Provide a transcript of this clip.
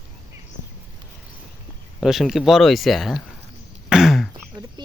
রসুন কি বড় হয়েছে? হ্যাঁ।